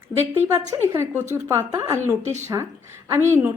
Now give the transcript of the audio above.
দেখতেই পাচ্ছেন এখানে কচুর পাতা আর লোটে শাক। আমি এই